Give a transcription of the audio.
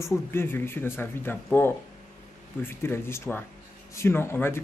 Il faut bien vérifier dans sa vie d'abord pour éviter les histoires. Sinon, on va dire.